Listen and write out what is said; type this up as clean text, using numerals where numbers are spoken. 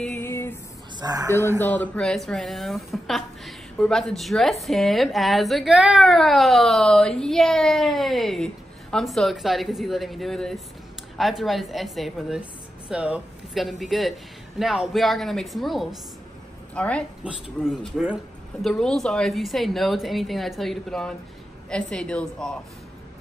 Dylan's all depressed right now. We're about to dress him as a girl. Yay! I'm so excited because he's letting me do this. I have to write his essay for this, so it's gonna be good. Now, we are gonna make some rules. All right? What's the rules, girl? The rules are if you say no to anything that I tell you to put on, essay deal's off.